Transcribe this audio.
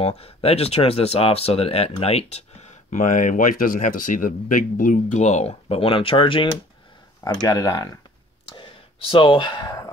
That just turns this off so that at night my wife doesn't have to see the big blue glow. But when I'm charging, I've got it on. So,